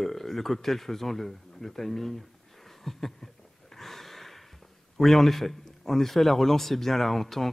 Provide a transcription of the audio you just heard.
Le cocktail faisant le timing. Oui, en effet. En effet, la relance est bien là en tant